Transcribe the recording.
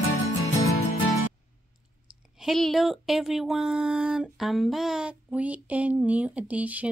Hello everyone, I'm back with a new edition.